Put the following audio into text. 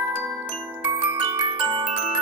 (no speech)